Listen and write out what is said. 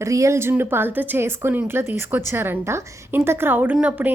Real జున్ను పాలతో చేసుకుని ఇంట్లో తీసుకొచ్చారంట. ఇంత క్రౌడ్ ఉన్నప్పుడు.